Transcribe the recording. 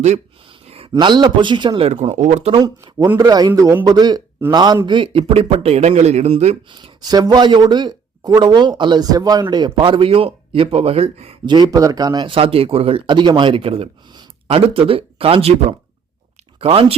நல்ல பொசிஷனில் இருக்கணும். ஒவ்வொருத்தரும் 1, 5, 9, 4 இப்படிப்பட்ட இடங்களில் இருந்து செவ்வாயோடு கூடவோ அல்லது செவ்வாயினுடைய பார்வையோ இருப்பவர்கள் ஜெயிப்பதற்கான சாத்தியக்கூறுகள் அதிகமாக இருக்கிறது. அடுத்தது காஞ்சிபுரம்.